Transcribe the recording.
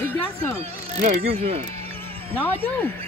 He got some. No, give me some. No, I do.